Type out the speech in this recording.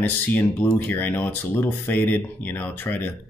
See in blue here. I know it's a little faded, you know, try to